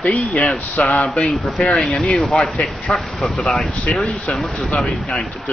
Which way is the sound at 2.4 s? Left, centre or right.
Centre.